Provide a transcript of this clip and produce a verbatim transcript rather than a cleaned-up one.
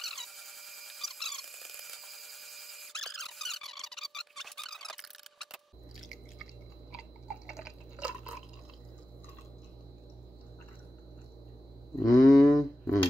Mm-hmm.